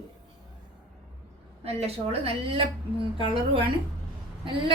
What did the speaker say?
നല്ല ഷോള്, നല്ല കളറുമാണ്, നല്ല.